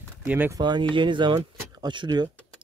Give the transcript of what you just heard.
Yemek falan yiyeceğiniz zaman açılıyor.